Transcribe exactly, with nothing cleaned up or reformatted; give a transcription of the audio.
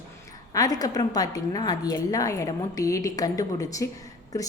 அதுக்கப்புறம் பார்த்திங்கன்னா அது எல்லா இடமும் தேடி கண்டுபிடிச்சி. கிருஷ்ண.